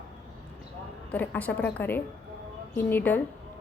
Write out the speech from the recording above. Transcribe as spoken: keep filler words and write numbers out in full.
तर अशा प्रकारे ही निडल.